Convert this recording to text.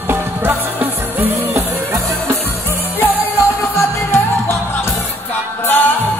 รักฉันดูสักทีรักฉันดูสักทีอยากให้ลองดูกันได้แล้วว่ารักอย่างไร